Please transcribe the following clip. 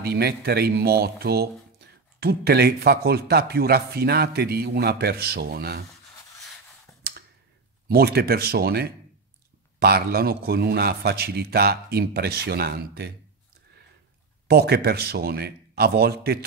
Di mettere in moto tutte le facoltà più raffinate di una persona. Molte persone parlano con una facilità impressionante. Poche persone a volte.